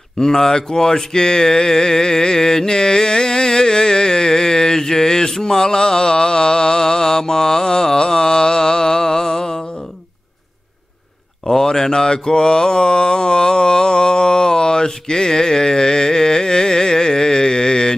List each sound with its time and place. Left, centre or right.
0.2 s mantra: centre
11.4 s mantra: centre